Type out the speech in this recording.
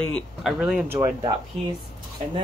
I really enjoyed that piece. And then